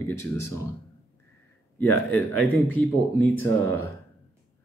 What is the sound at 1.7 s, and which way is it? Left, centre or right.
Speech, centre.